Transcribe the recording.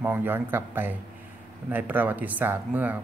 มองย้อนกลับไป ในประวัติศาสตร์เมื่อ